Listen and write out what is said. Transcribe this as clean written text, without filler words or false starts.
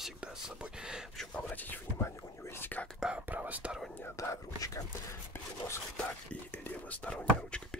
Всегда с собой. Причем, обратите внимание, у него есть как правосторонняя, да, ручка переноски, так и левосторонняя ручка.